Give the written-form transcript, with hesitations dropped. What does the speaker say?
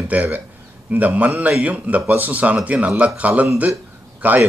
தேவை. இந்த மண்ணையும் இந்த பசு சாணத்தையும் நல்லா கலந்து காய.